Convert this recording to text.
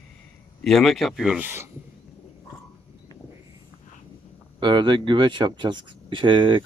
Yemek yapıyoruz. Böyle de güveç yapacağız.